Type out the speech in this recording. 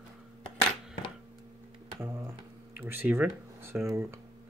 Receiver. So.